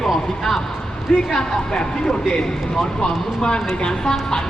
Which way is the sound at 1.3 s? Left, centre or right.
Left.